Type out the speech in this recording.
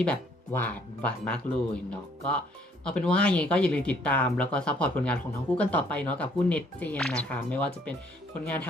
แบบหวานหวานมากเลยเนาะก็เอาเป็นว่ายังไงก็อย่าลืมติดตามแล้วก็support ผลงานของทั้งคู่กันต่อไปเนาะกับคู่เน็ตเจมนะคะไม่ว่าจะเป็นผลงานทาง